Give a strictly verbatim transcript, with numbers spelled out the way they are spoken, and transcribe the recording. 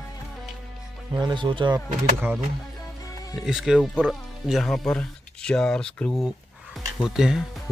मैंने सोचा आपको भी दिखा दूं। इसके ऊपर जहां पर चार स्क्रू होते हैं।